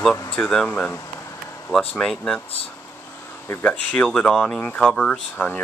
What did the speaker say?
Look to them and less maintenance. You've got shielded awning covers on